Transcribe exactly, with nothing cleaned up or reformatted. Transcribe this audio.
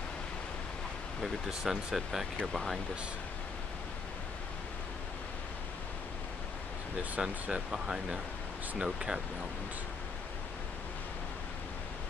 Look at the sunset back here behind us. See the sunset behind the snow-capped mountains.